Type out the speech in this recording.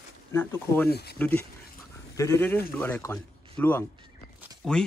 นะทุกคนดูดิ เดี๋ยวดูอะไรก่อนร่วง อุ้ย